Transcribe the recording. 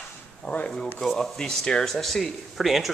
All right, we will go up these stairs. Actually, pretty interesting.